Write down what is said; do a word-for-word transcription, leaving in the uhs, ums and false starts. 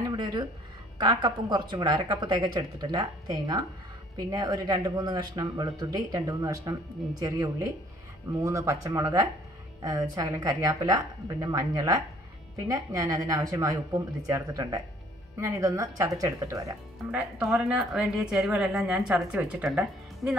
ഞാനിവിടെ ഒരു കാ കപ്പും കുറച്ചും കൂടെ, അരക്കപ്പ് തികച്ചെടുത്തിട്ടില്ല തേങ്ങ, പിന്നെ ഒരു രണ്ട് മൂന്ന് കഷ്ണം വെളുത്തുള്ളി, രണ്ട് മൂന്ന് കഷ്ണം ചെറിയ ഉള്ളി, മൂന്ന് പച്ചമുളക്, ശകലം കരിയാപ്പില, പിന്നെ മഞ്ഞൾ, പിന്നെ ഞാൻ അതിനാവശ്യമായ ഉപ്പും ഇത് ചേർത്തിട്ടുണ്ട്. ഞാനിതൊന്ന് ചതച്ചെടുത്തിട്ട് വരാം. നമ്മുടെ തോരന് വേണ്ടിയ ചേരുവകളെല്ലാം ഞാൻ ചതച്ച് വെച്ചിട്ടുണ്ട്. ഇനി.